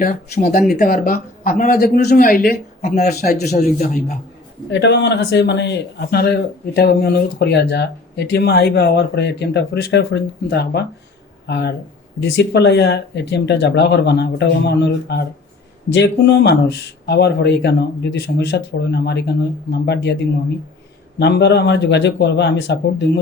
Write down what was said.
সমাধান নিতে পারবা। আপনারা যে কোনো সময় আইলে আপনারা সাহায্য সহযোগিতা পাইবা। এটাও আমার কাছে মানে আপনারা এটাও আমি অনুরোধ করিয়ার যা এটিএম আইবা, আওয়ার পরে এটিএমটা পরিষ্কার পরিচ্ছন্ন রাখবা, আর রিসিট ফালাইয়া এটিএমটা জাবড়া করবা না, ওটাও আমার অনুরোধ। আর যে কোনো মানুষ আওয়ার পরে এখানো যদি সমস্যাত পড়েন, আমার এখানো নাম্বার দিয়া দিমু আমি, নাম্বারও আমার যোগাযোগ করবা, আমি সাপোর্ট দিমু।